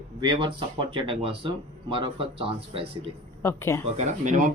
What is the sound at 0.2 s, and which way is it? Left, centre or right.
Speech, centre.